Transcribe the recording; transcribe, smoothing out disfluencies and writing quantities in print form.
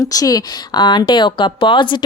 మంచి అంటే ఒక పాజిటివ్.